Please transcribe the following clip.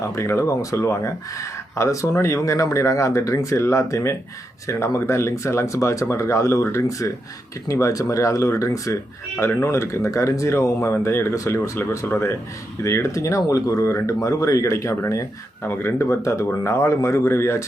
அப்படிங்கிற அளவுக்கு அவங்க சொல்லுவாங்க. அதை சொன்னோன்னே இவங்க என்ன பண்ணிடுறாங்க, அந்த ட்ரிங்க்ஸ் எல்லாத்தையுமே சரி நமக்கு தான் லங்ஸ் பாதிச்ச மாதிரி இருக்குது, அதில் ஒரு ட்ரிங்க்ஸு, கிட்னி பாதிச்ச மாதிரி அதில் ஒரு ட்ரிங்க்ஸு, அதில் இன்னொன்று இருக்குது, இந்த கருஞ்சீரக ஓம வெந்தயம் எடுக்க சொல்லி ஒரு சில பேர் சொல்கிறதே, இதை எடுத்திங்கன்னா உங்களுக்கு ஒரு 2 மறுபிறவி கிடைக்கும் அப்படின்னு. நமக்கு 2 பத்தாது, ஒரு 4 மறுபிறவியாச்சும்.